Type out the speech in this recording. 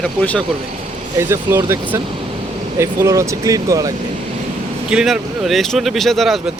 এটা পরিষ্কার করবে। এই যে ফ্লোর দেখতেছেন, এই ফ্লোর হচ্ছে ক্লিন করা লাগবে। ক্লিনার রেস্টুরেন্টের বিষয়ে যারা আসবেন।